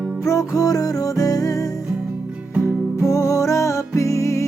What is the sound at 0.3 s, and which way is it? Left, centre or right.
Music, left.